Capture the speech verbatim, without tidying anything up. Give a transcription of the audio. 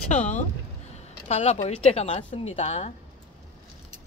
엄청 달라 보일 때가 많습니다.